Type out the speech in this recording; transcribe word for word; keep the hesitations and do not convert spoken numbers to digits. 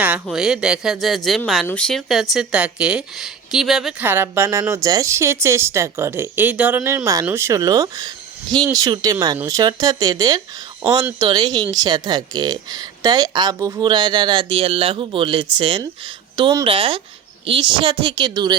না হয়ে দেখা যায় যে মানুষের কাছে তাকে কিভাবে খারাপ বানানো যায় সে চেষ্টা করে। এই ধরনের মানুষ হলো হিংসুটে মানুষ, অর্থাৎ এদের অন্তরে হিংসা থাকে। তাই আবু হুরায়রা রাদিয়াল্লাহু বলেছেন, তোমরা ঈর্ষা থেকে দূরে।